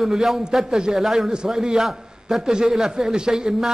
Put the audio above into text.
اليوم تتجه، الأعين الإسرائيلية تتجه إلى فعل شيء ما.